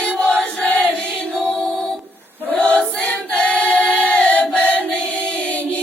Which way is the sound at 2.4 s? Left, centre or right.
Left.